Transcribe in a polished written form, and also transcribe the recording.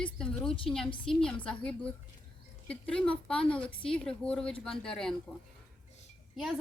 Урочистим врученням сім'ям загиблих підтримав пан Олексій Григорович Бондаренко. Я